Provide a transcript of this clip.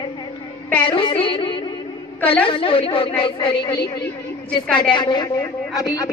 पैरों से कलर्स को रिकॉग्नाइज करेगी, जिसका डेमो अभी।